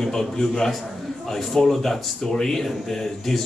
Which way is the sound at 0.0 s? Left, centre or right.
Centre.